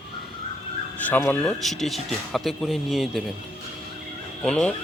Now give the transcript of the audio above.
সামান্য ছিটে ছিটে হাতে করে নিয়ে দেবেন। কোনো।